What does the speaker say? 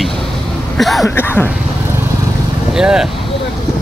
Yeah.